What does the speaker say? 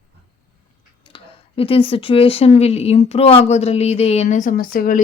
Within situation will improve ಆಗೋದ್ರಲ್ಲಿ ಇದೆ. ಏನೇ ಸಮಸ್ಯೆಗಳು.